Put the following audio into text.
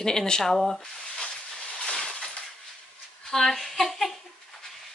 In the shower. Hi.